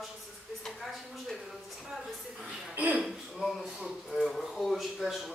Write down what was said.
Вашого захисника, чи можливий розгляд справи без цих матеріалів? Шановний суд, враховуючи те, що